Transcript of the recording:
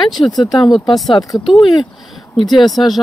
Заканчивается там вот посадка туи, где я сажала.